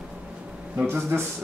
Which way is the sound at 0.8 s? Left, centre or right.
Right.